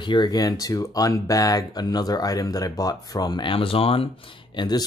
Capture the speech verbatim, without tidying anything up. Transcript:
Here again to unbag another item that I bought from Amazon, and this